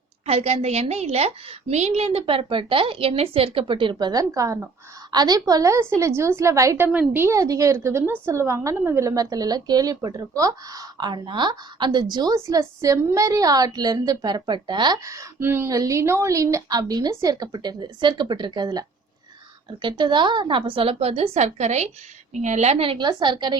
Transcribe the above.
அதுக்கு அந்த எண்ணெயில் மீன்லேருந்து பெறப்பட்ட எண்ணெய் சேர்க்கப்பட்டிருப்பதுதான் காரணம். அதே போல் சில ஜூஸில் வைட்டமின் டி அதிகம் இருக்குதுன்னு சொல்லுவாங்க, நம்ம விளம்பரத்துல எல்லாம் கேள்விப்பட்டிருக்கோம். ஆனால் அந்த ஜூஸில் செம்மறி ஆட்டிலேருந்து பெறப்பட்ட லினோலின் அப்படின்னு சேர்க்கப்பட்டிருக்கு அதில். அதுக்கடுத்ததாக நான் இப்போ சொல்ல போகிறது சர்க்கரை. நீங்கள் எல்லாம் நினைக்கலாம் சர்க்கரை.